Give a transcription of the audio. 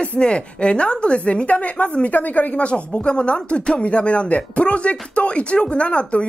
ですね、なんとですね、見た目、まず見た目からいきましょう。僕はもうなんといっても見た目なんで、プロジェクト167とい